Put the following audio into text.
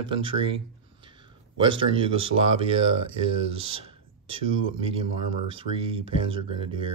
Infantry. Western Yugoslavia is 2 medium armor, 3 Panzergrenadier,